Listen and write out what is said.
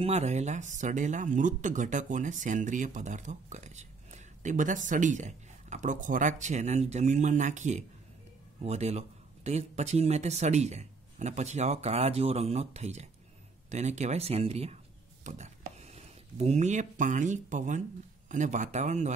માં રહેલા સડેલા મૃત ઘટકોને સેન્દ્રિય પદાર્થો કહે છે. તે બધા સડી જાય. આપણો ખોરાક છે એને જમીનમાં નાખીએ વધેલો, તો એ પછી મેં તે સડી જાય અને પછી આવો કાળા જેવો રંગનો થઈ જાય, તો એને કહેવાય સેન્દ્રિય પદાર્થ. ભૂમિએ પાણી, પવન અને વાતાવરણ દ્વારા.